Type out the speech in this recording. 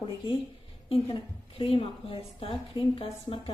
Baaquligii intana creama ku haystaa, creamkaas marka.